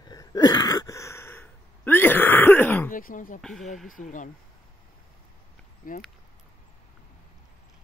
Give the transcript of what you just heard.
Direksiyon sapti bis durgan. Ya.